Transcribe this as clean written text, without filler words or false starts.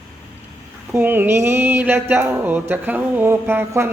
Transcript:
พรุ่งนี้แล้วเจ้าจะเข้าพาขวัญ